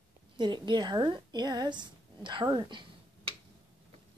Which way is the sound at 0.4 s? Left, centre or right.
Centre.